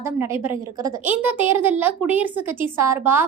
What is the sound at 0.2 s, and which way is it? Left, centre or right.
A woman's voice, centre.